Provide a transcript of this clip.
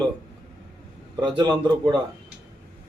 ప్రజలందరూ కూడా.